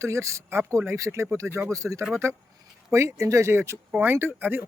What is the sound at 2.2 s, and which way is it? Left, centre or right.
Speech, right.